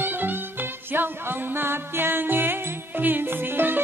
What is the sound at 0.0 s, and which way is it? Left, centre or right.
Music, right.